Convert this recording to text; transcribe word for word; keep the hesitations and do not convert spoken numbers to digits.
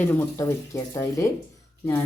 ഒരു മുട്ട പൊരിക്കുക കേട്ടോ. അതിൽ ഞാൻ.